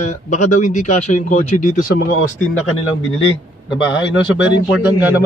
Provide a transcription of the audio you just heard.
Baka daw hindi kasya yung kotse dito sa mga Austin na kanilang binili na bahay, no? So very important nga naman.